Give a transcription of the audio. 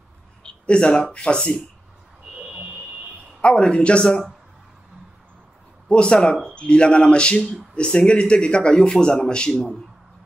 Ezala facile. Awa na Kinshasa, mpo osala bilanga na machine, esengeli teke kaka yo fo ozala na machine wana.